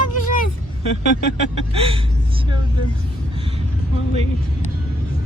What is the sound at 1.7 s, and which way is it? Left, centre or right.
Speech, centre.